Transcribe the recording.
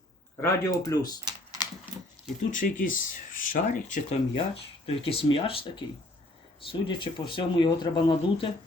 Радіо Плюс. І тут ще якийсь шарик, чи то м'яч, то якийсь м'яч такий. Судячи по всьому, його треба надути.